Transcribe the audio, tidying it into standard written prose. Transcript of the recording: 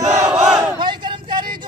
सफाई कर्मचारी।